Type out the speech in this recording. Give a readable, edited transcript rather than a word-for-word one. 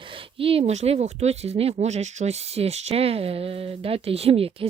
І, можливо, хтось із них може щось ще дати їм якесь.